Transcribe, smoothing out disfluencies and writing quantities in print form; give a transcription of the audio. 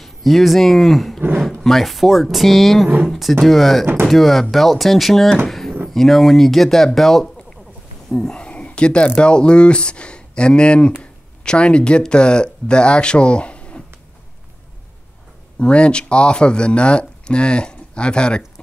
Using my 14 to do a belt tensioner. You know, when you get that belt loose, and then trying to get the actual wrench off of the nut. Nah, I've had a